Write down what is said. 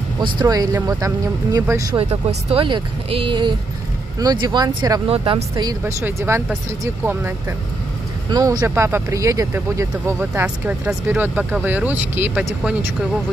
Устроили ему там небольшой такой столик, и, ну, диван все равно там стоит, большой диван посреди комнаты. Но уже папа приедет и будет его вытаскивать, разберет боковые ручки и потихонечку его